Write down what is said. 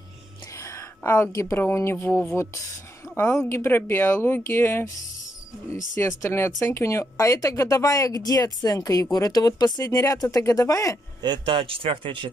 Алгебра у него вот. Алгебра, биология, все остальные оценки у него. А это годовая где оценка, Егор? Это вот последний ряд, это годовая? Это четвертая четверть.